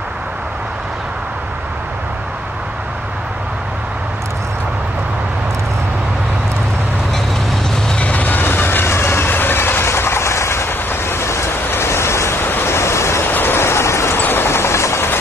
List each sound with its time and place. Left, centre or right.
7.9 s train: left
12.4 s vehicle: left
13.3 s vehicle: left
14.1 s vehicle: left